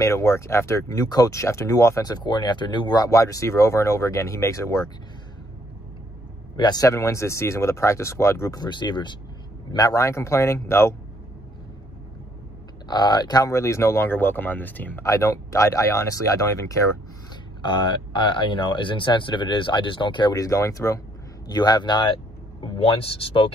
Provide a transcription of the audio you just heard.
Made it work after new coach, after new offensive coordinator, after new wide receiver over and over again. He makes it work. We got 7 wins this season with a practice squad group of receivers. Matt Ryan complaining? No. Calvin Ridley is no longer welcome on this team. I honestly, I don't even care. You know, as insensitive it is, I just don't care what he's going through. You have not once spoken.